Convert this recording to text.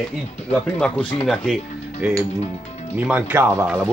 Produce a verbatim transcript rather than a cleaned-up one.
Il, la prima cosina che eh, mi mancava, la